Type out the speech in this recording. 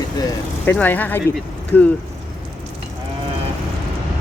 เป็นอะไรฮะไฮบริดคือ